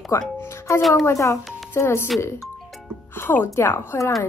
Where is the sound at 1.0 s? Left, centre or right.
Left.